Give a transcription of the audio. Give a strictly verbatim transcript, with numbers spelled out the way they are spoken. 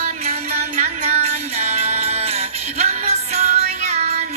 Na, na, na, na, na. Vamos sonhar.